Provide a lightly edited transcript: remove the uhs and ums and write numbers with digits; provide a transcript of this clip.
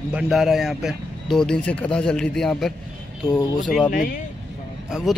भंडारा यहाँ पे 2 दिन से कथा चल रही थी यहाँ पर, तो वो सब आपने वो।